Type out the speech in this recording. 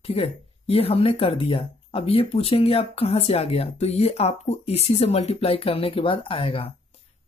ठीक है, ये हमने कर दिया। अब ये पूछेंगे आप कहाँ से आ गया, तो ये आपको इसी से मल्टीप्लाई करने के बाद आएगा।